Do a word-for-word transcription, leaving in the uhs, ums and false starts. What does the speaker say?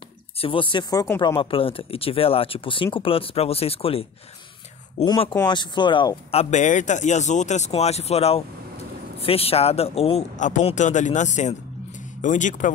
Se você for comprar uma planta e tiver lá, tipo, cinco plantas para você escolher, uma com haste floral aberta e as outras com haste floral fechada ou apontando ali nascendo, eu indico para